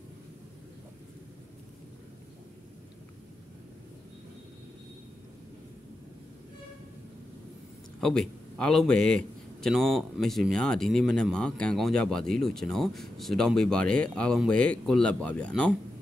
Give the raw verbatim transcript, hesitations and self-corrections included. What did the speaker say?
ဟုတ်ပြီအားလုံးပဲကျွန်တော်မိတ်ဆွေများဒီနေ့မနက်မှာကံကောင်းကြပါစေလို့ကျွန်တော်ဆုတောင်းပေးပါတယ်အားလုံးပဲကိုလက်ပါဗျာနော်။